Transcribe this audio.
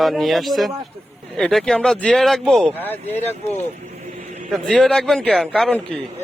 নিয়ে আসছেন। এটা কি আমরা জিয়ে রাখবো? হ্যাঁ, জিয়ে রাখবো। জিয়ে রাখবেন কেন, কারণ কি?